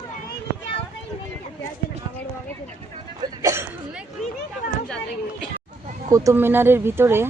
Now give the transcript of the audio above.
কুতুব মিনারের ভিতরে।